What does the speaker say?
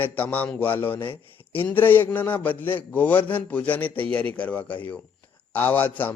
તમામ ગ્વાલોને ઇન્દ્રયજ્ઞના બદલે ગોવર્ધન પૂજાની તૈયારી કરવા કહ્યું. આ વાત.